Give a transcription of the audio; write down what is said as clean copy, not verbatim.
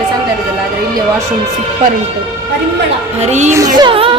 ಚಂದ ಇರುದಿಲ್ಲ, ಆದ್ರೆ ಇಲ್ಲಿ ವಾಶ್ರೂಮ್ ಸೂಪರ್ ಉಂಟು. ಪರಿಮಳ. ಪರಿಮಳ.